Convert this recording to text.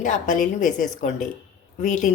ఆ పల్లీలను వేసేసుకోండి. వీటిని.